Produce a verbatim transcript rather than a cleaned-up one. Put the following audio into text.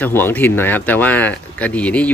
จะหวงถิ่นหน่อยครับ แต่ว่ากระดี่นี่อยู่